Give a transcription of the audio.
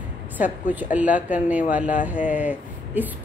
सब कुछ अल्लाह करने वाला है। इस।